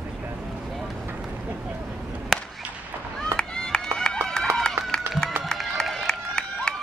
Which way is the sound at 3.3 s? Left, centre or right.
Centre.